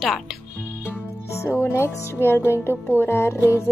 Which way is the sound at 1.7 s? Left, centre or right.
Left.